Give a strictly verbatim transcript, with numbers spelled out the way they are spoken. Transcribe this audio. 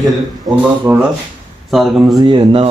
Gelin. Ondan sonra sargımızı yerinden.